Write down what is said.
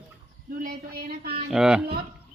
ดูแลตัวเองนะตา เออ รถ